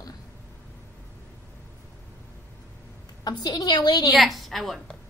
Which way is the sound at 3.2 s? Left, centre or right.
Left.